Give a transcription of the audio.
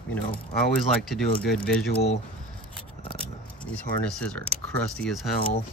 You know, I always like to do a good visual. These harnesses are crusty as hell.